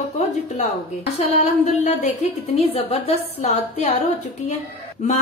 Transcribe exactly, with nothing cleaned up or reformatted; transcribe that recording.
को जुटलाओगे। माशाअल्लाह अल्हम्दुलिल्लाह, देखिए कितनी जबरदस्त सलाद तैयार हो चुकी है।